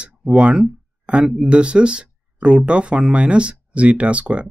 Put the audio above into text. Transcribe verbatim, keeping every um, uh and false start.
one, and this is root of one minus zeta square.